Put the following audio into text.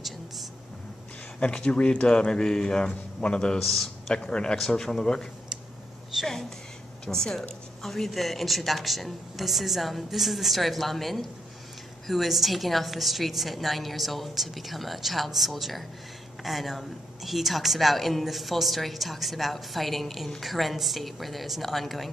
And could you read maybe one of those, or an excerpt from the book? Sure. So I'll read the introduction. This is the story of Lamin, who was taken off the streets at 9 years old to become a child soldier. And he talks about, in the full story, he talks about fighting in Karen State, where there's an ongoing